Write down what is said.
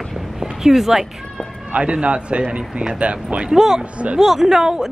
He was like, I did not say anything at that point. Well, no.